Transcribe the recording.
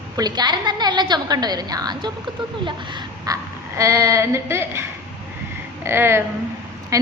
പുള്ളിക്കാരൻ തന്നെ എല്ലാം ചുമക്കേണ്ടി വരും, ഞാൻ ചുമക്കത്തൊന്നുമില്ല. എന്നിട്ട്.